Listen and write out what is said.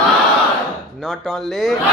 Not only.